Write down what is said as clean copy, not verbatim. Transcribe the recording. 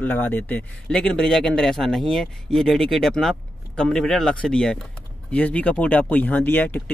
लगा देते हैं, लेकिन ब्रेजा के अंदर ऐसा नहीं है। ये डेडिकेट अपना कंपनी फिटर अलग से दिया है। USB का पोर्ट आपको यहाँ दिया है, टिक।